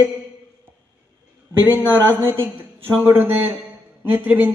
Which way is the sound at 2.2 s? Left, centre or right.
Right.